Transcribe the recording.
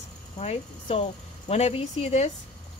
Right? So whenever you see this,